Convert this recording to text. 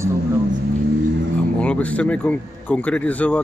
A mohl byste mi konkretizovat,